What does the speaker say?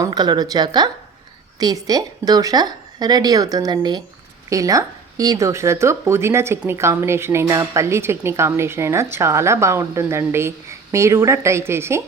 Colour వచ్చాక తీస్తే dosa ready అవుతుందండి. ఇలా ఈ దోశలతో పుదీనా చట్నీ కాంబినేషన్ అయినా పల్లీ చట్నీ కాంబినేషన్ అయినా చాలా బాగుంటుందండి. మీరు కూడా ట్రై చేసి.